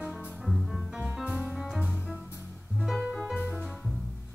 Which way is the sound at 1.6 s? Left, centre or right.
Centre.